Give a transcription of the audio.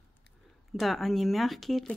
Да, они мягкие.